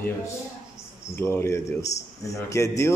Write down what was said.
Dios. Gloria a Dios. Que Dios.